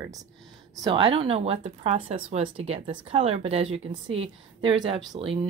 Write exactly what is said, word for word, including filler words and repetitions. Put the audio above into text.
So I don't know what the process was to get this color, but as you can see, there is absolutely